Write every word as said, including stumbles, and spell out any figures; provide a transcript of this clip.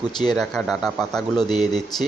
কুচিয়ে রাখা ডাটা পাতাগুলো দিয়ে দিচ্ছি।